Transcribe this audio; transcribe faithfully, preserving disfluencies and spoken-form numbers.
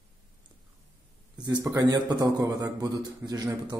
Здесь пока нет потолков, а так будут натяжные потолки.